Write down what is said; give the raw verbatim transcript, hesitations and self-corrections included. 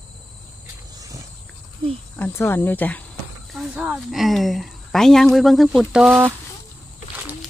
อ่อนซ่อนอยู่จ้ะ อ่อนซ่อน เออ ไปยังไปเบิ่งทั้งปุ่นต่อ